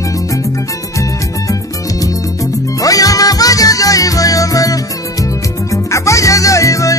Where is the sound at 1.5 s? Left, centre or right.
Left.